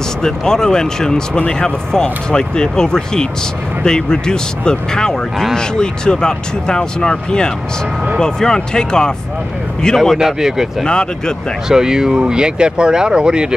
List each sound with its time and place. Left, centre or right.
0.2 s speech: centre
10.1 s speech: centre
10.9 s speech: centre
11.7 s speech: centre